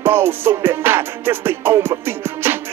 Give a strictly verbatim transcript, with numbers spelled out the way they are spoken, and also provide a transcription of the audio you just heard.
Ball so that I can stay on my feet.